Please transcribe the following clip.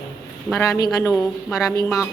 Maraming ano, maraming mga